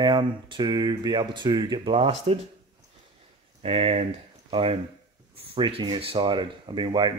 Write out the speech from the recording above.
To be able to get blasted, and I'm freaking excited. I've been waiting.